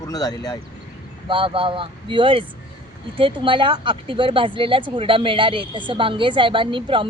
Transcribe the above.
पूर्ण झालेले आहे. वा वा वा. व्ह्युअर्स, इथे तुम्हाला आकटीवर भाजलेलाच हुरडा मिळणार आहे, तसं भांगे साहेबांनी प्रॉमिस.